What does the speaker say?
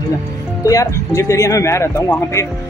तो यार जिस एरिया में मैं रहता हूँ वहाँ पे।